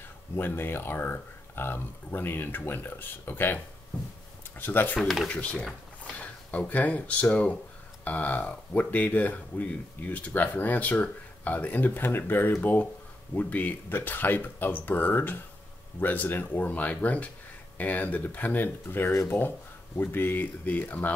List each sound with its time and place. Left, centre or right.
0.4 s speech: left
5.0 s speech: centre
5.3 s speech: centre